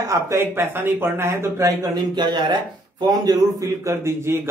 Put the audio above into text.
आपका एक पैसा नहीं पड़ना है, तो ट्राई करने में क्या जा रहा है, फॉर्म जरूर फिल कर दीजिएगा।